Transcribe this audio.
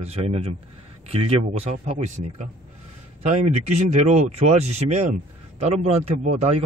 그래서 저희는 좀 길게 보고 사업하고 있으니까 사장님이 느끼신 대로 좋아지시면 다른 분한테 뭐 나 이거.